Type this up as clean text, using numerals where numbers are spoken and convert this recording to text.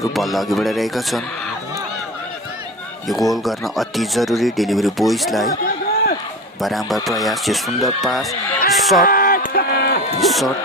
बल अघि बढाइरहेका छन्। यो गोल गर्न अति जरुरी डेलिभरी बोइजलाई। बारम्बार प्रयास, यो सुन्दर पास, सर्ट।